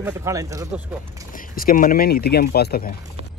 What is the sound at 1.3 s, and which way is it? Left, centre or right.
Speech, left.